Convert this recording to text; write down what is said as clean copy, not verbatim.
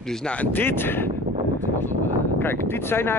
Dus nou, en dit. Kijk, dit zijn nou